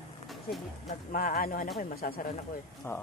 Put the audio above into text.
Kasi maaanuhan ako eh, masasaran ako eh. Oo.